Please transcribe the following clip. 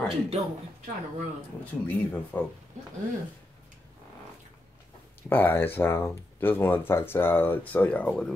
What you doing? Trying to run. What you leaving for? Mm-mm. Bye, y'all. Just want to talk to y'all, show y'all what it